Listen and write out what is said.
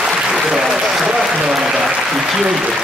ではしばらくの間勢いで。